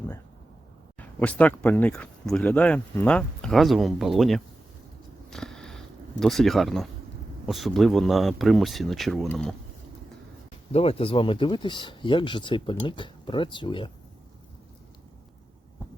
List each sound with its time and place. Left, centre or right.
0.9 s speech: centre
5.3 s a sound: centre
7.4 s speech: centre
10.7 s speech: left